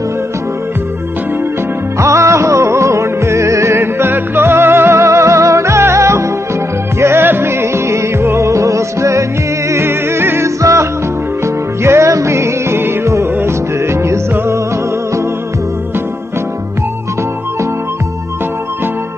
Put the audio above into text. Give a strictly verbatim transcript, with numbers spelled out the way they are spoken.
አሁን ምን በቅሎ ነው የሚወስደኝ እዛ፣ የሚወስደኝ እዛ?